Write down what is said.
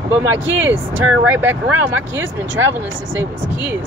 But my kids turned right back around. My kids been traveling since they was kids.